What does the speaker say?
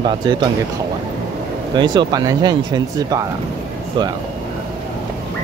把这一段给跑完，等于是我板南线全制霸啦。对啊。